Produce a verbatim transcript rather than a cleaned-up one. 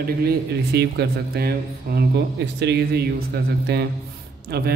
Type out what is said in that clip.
Automatically receive कर सकते हैं फ़ोन को, इस तरीके से यूज़ कर सकते हैं। अब।